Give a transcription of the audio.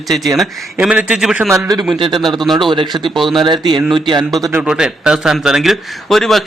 ചേച്ചിയാണ്. യമുന ചേച്ചി പക്ഷെ നല്ലൊരു മുന്നേറ്റം നടത്തുന്നുണ്ട്. 1,14,858 വോട്ട് എട്ടാം സ്ഥാനത്താണെങ്കിൽ ഒരു